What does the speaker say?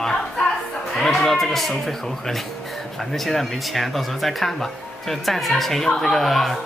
我也不知道这个收费合不合理，反正现在没钱，到时候再看吧。就暂时先用这个。